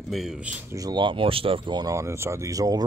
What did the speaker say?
Moves. There's a lot more stuff going on inside these older